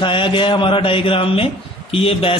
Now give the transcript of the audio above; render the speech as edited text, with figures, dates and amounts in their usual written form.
दिखाया गया है हमारा डायग्राम में कि ये।